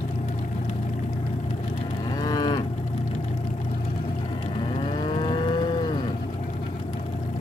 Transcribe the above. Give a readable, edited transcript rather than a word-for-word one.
(no speech)